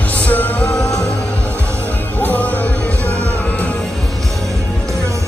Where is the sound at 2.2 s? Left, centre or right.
Left.